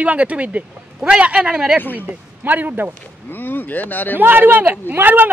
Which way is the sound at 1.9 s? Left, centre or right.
Right.